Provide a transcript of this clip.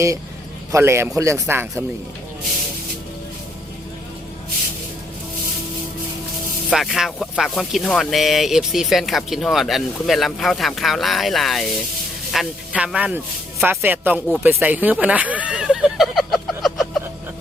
พ่อแหลมคนเลี้ยงสร้างสำนี ฝากข่าวฝากความคิดฮอดใน FC แฟนคลับคิดฮอด อันคุณแม่ลำเผาถามข่าวหลายหลาย อันถามว่าฝาแฝดตองอูไปใส่ฮื้อพะนะ